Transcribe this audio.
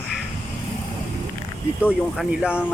Ito yung kanilang